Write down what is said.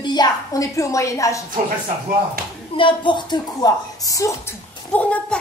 Billard, on n'est plus au Moyen-Âge. Faudrait savoir. N'importe quoi. Surtout pour ne pas